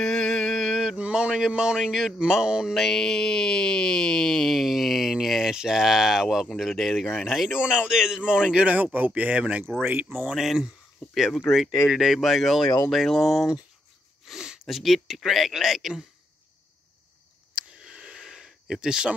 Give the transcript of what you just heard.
Good morning, good morning, good morning. Yes, welcome to the Daily Grind. How you doing out there this morning? Good, I hope. I hope you're having a great morning. Hope you have a great day today, by golly, all day long. Let's get to crack-lacking. If there's some